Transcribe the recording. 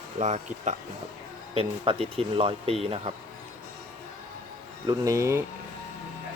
ลากิตะนะครับ เป็นปฏิทิน100 ปีนะครับ รุ่นนี้